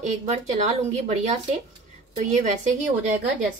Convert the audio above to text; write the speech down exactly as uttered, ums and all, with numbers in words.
एक बार चला लूंगी बढ़िया से, तो ये वैसे ही हो जाएगा जैसे।